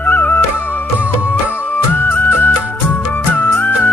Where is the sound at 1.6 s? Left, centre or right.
Left.